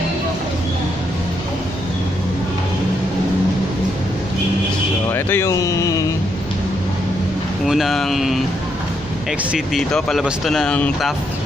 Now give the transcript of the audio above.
So, ito yung unang exit dito. Palabas to ng Taft.